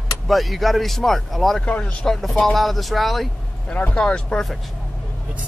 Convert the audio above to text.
But you got to be smart. A lot of cars are starting to fall out of this rally, and our car is perfect. It's